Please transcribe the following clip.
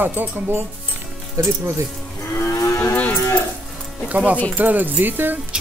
Ato kam bo riprodhim. Kam afër 30 vite.